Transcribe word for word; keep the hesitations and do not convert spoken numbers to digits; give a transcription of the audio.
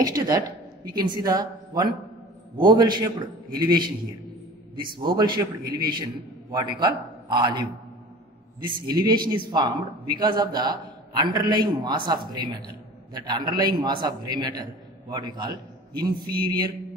Next to that, you can see the one oval shaped elevation here. This oval shaped elevation, what we call olive. This elevation is formed because of the underlying mass of gray matter. That underlying mass of gray matter, what we call inferior.